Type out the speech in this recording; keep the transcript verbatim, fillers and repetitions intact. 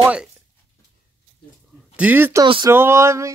What? Did you throw snowball at me?